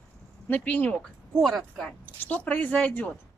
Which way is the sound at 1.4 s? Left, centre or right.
Centre.